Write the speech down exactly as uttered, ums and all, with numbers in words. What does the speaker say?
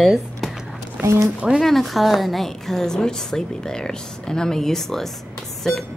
And we're gonna call it a night because we're sleepy bears and I'm a useless, sick.